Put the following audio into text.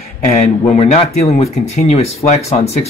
And when we're not dealing with continuous flex on 6